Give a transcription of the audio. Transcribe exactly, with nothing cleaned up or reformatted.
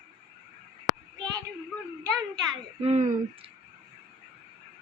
Very good అంటారు. ఉమ్.